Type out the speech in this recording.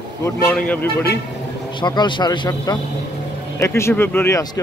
Good morning everybody. সকাল 7:30, 21শে ফেব্রুয়ারি আজকে।